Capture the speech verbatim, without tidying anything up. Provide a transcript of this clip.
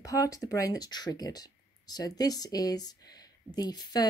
Part of the brain that's triggered. So this is the first.